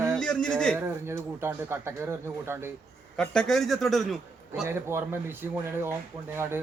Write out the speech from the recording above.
എറിഞ്ഞില്ലേ? കയറ് എറിഞ്ഞത് കൂട്ടാണ്ട്, കട്ടക്കയറ് എറിഞ്ഞ് കൂട്ടാണ്ട്. കട്ടക്കയറി എത്ര എറിഞ്ഞു? പിന്നെ അതിന് പുറമെ മെഷീൻ കൊണ്ടാണ് ഓൻ കൊണ്ടേങ്ങാണ്ട്.